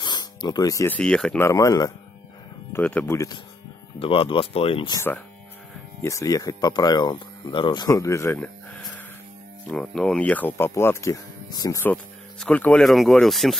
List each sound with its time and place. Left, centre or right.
0.0 s speech: centre